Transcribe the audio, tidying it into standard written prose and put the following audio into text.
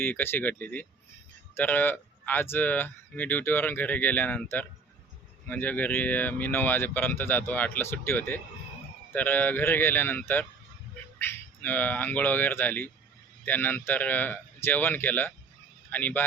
कशी घडली ती. तर आज मी ड्युटीवरून घरी गेल्यानंतर, म्हणजे घरी मी 9 वाजेपर्यंत जातो, 8ला सुट्टी होते. तर घरी गेल्यानंतर आंघोळ वगैरे झाली, त्यानंतर जेवण केलं आणि बाहेर.